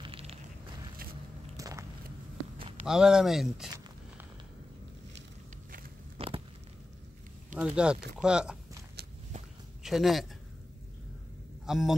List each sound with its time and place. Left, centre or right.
0.0 s a sound: right
1.6 s biting: centre
2.9 s speech: centre
6.1 s a sound: right
7.5 s speech: centre
9.8 s speech: centre
11.6 s a man's voice: centre